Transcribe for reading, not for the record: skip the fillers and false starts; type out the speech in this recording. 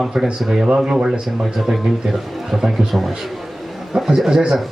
Confidence ಇದೆ, ಯಾವಾಗಲೂ ಒಳ್ಳೆ ಸಿನಿಮಾ ಜೊತೆಗೆ ನಿಲ್ತೀರ. So thank you so much. Ajay sir.